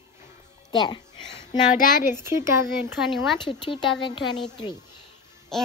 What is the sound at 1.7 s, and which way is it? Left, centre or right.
Speech, left.